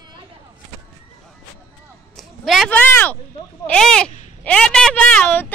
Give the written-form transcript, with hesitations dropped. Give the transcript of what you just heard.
Brevão! Ei, Brevão!